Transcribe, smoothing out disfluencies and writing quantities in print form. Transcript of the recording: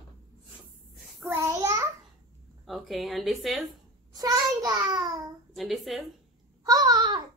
Square. Okay, and this is? Triangle. And this is? Heart.